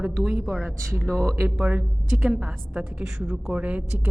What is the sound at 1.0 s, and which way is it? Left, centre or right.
Speech, centre.